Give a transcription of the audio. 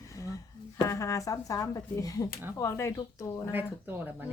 5533ไปติ เอา ออกได้ทุกตัวนะ ได้ทุกตัวแล้วบัดนี้